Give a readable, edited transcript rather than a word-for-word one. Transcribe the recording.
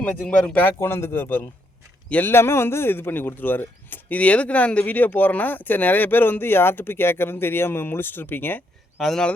வச்சுங்க பாருங்க, பேக் கொண்டு வந்துக்கிறார் பாருங்க. எல்லாமே வந்து இது பண்ணி கொடுத்துருவாரு. இது எதுக்கு நான் இந்த வீடியோ போகிறேன்னா, சரி நிறைய பேர் வந்து யார்கிட்ட போய் கேட்குறதுன்னு தெரியாமல் முழிச்சிட்டு இருப்பீங்க. அதனால.